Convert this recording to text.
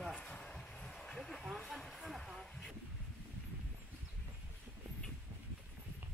여기 방앗간 있잖아, 방앗간.